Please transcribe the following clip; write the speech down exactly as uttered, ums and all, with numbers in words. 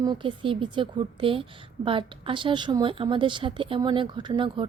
মুখে সি বিচে ঘুরতে, বাট আসার সময় আমাদের সাথে এমন এক ঘটনা ঘট।